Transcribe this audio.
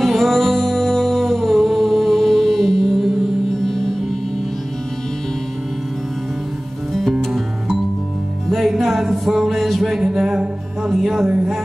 Late night, the phone is ringing out on the other hand.